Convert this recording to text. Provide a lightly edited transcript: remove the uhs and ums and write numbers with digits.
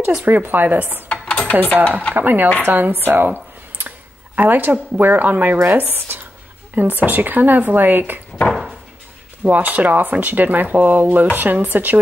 Just reapply this because I got my nails done, so I like to wear it on my wrist. And so she kind of like washed it off when she did my whole lotion situation.